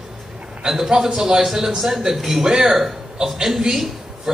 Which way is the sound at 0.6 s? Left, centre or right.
Centre.